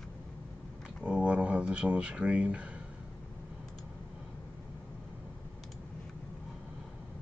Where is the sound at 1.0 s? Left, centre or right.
Centre.